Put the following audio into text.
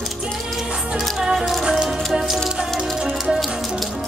Dance the night away, let the rhythm.